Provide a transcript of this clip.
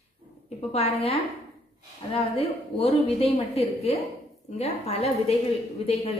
இப்போ பாருங்க, அதாவது ஒரு விதை மட்டும் இருக்கு, இங்க பல விதைகள்.